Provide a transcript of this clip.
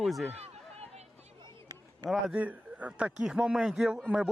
Друзі. Ради таких моментів ми.